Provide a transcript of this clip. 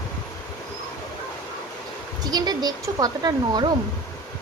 চিকেনটা দেখছো কতটা নরম।